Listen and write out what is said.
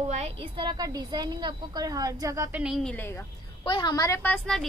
हुआ है। इस तरह का डिजाइनिंग आपको हर जगह पे नहीं मिलेगा। कोई हमारे पास ना।